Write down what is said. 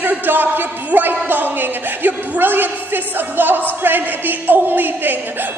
Dark, your bright longing, your brilliant fists of lost friend, if the only thing.